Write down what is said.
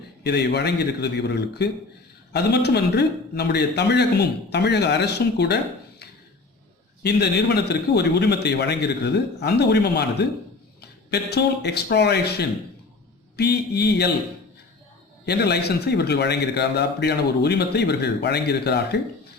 இதை வழங்கியிருக்கிறது இவர்களுக்கு. அது மட்டுமன்று, நம்முடைய தமிழகமும் தமிழக அரசும் கூட இந்த நிறுவனத்திற்கு ஒரு உரிமத்தை வழங்கியிருக்கிறது. அந்த உரிமமானது petrol exploration PEL என்ற லைசன்ஸை இவர்கள் வழங்கியிருக்கிறார். அந்த அப்படியான ஒரு உரிமத்தை இவர்கள் வழங்கியிருக்கிறார்கள்.